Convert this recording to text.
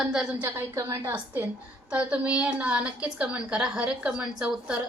पण जर तुमच्या काही कमेंट असतील तर तुम्ही नक्कीच कमेंट करा. हर एक कमेंटचं उत्तर.